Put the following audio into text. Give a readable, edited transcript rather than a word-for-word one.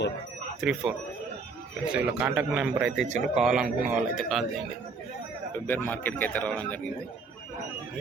34. Friends, వీళ్ళ contact number అయితే ఇచ్చారు. కావాలనుకున్న వాళ్ళు అయితే కాల్ చేయండి. పెబ్బేరు మార్కెట్కి అయితే రావడం జరిగింది.